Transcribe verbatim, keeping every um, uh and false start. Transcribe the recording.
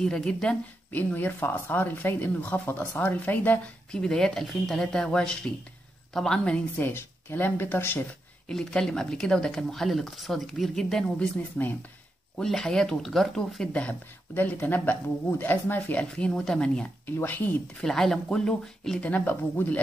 جدا بانه يرفع أسعار الفايدة، انه يخفض أسعار الفايدة في بدايات ألفين وتلاتة وعشرين. طبعا ما ننساش كلام بيتر شيف اللي اتكلم قبل كده، وده كان محلل اقتصادي كبير جدا و businessman، كل حياته وتجارته في الذهب، وده اللي تنبأ بوجود أزمة في ألفين وتمانية، الوحيد في العالم كله اللي تنبأ بوجود الأزمة.